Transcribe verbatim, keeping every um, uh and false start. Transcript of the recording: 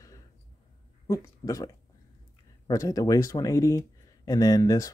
Oop, this way. Rotate the waist one eighty, and then this